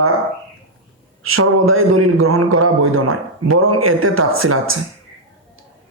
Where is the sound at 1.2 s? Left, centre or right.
Right.